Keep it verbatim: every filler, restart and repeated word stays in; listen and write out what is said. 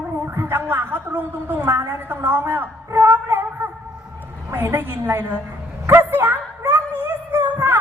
แล้วค่ะ จังหวะเขาตุรุงตุ้งตุ้งมาแล้วเนี่ยต้องร้องแล้ว ร้องแล้วค่ะ ไม่เห็นได้ยินอะไรเลย คือเสียงเรื่องนี้นึงค่ะ